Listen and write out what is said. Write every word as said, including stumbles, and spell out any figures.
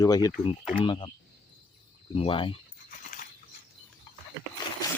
รือว่าเห็ดผึ่งขมนะครับ ผึ่งหวาย